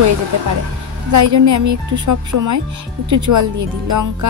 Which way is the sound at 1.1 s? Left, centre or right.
Right.